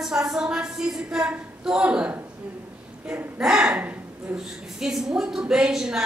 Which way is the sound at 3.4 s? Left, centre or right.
Centre.